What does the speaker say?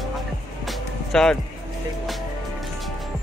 Saan?